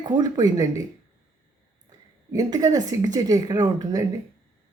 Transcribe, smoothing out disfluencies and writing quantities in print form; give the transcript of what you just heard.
కూలిపోయిందండి. ఇంతకన్నా సిగ్గుచేటు ఎక్కడ ఉంటుందండి?